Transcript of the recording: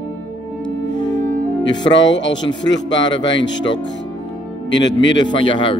Je vrouw als een vruchtbare wijnstok in het midden van je huis.